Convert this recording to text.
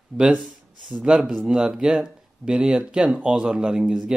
Biz sizlar bizlarga berayotgan ozorlaringizga.